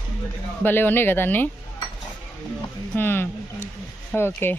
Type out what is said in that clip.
భలే ఉన్నాయి కదా అన్నీ. ఓకే.